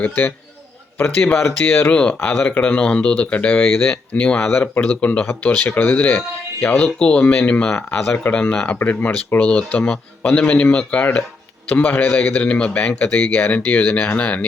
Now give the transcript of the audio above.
ಆಗುತ್ತೆ. ಪ್ರತಿ ಭಾರತೀಯರು ಆಧಾರ್ ಕಾರ್ಡನ್ನು ಹೊಂದುವುದು ಕಡ್ಡಾಯವಾಗಿದೆ. ನೀವು ಆಧಾರ್ ಪಡೆದುಕೊಂಡು 10 ವರ್ಷ ಕಳೆದಿದ್ದರೆ ಯಾವುದಕ್ಕೂ ಒಮ್ಮೆ ನಿಮ್ಮ ಆಧಾರ್ ಕಾರ್ಡನ್ನು ಅಪ್ಡೇಟ್ ಮಾಡಿಸ್ಕೊಳ್ಳೋದು ಉತ್ತಮ. ಒಂದೊಮ್ಮೆ ನಿಮ್ಮ ಕಾರ್ಡ್ ತುಂಬ ಹಳೆಯದಾಗಿದ್ದರೆ ನಿಮ್ಮ ಬ್ಯಾಂಕ್ ಖಾತೆಗೆ ಗ್ಯಾರಂಟಿ ಯೋಜನೆ ಹಣ.